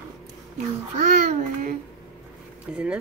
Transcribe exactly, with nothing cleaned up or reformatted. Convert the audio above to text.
No problem. Isn't it?